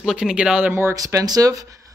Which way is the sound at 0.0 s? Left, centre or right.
Centre.